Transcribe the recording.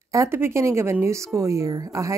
At the beginning of a new school year, a high